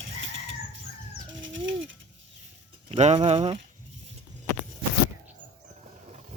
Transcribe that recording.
দাঁড়া দাঁড়া দাঁড়া।